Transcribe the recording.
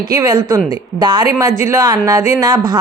వెళ్తుంది. దారి మధ్యలో అన్నది నా.